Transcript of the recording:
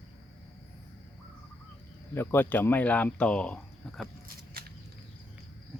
แล้วก็จะไม่ลามต่อนะครับ